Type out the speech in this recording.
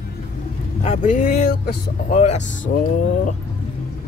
Abriu, pessoal, olha só.